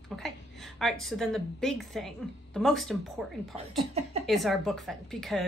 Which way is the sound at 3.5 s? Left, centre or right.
Centre.